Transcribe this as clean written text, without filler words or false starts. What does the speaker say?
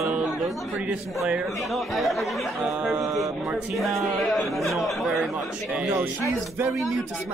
Look, pretty decent player. Martina, not very much. No, she's very new to Smash.